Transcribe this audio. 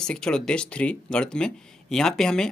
शिक्षण उद्देश्य 3 गणित में यहाँ पे हमें।